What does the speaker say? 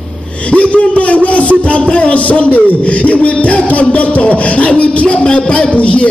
Even though he wears suit and tie on Sunday, he will tell conductor, "I will drop my Bible here."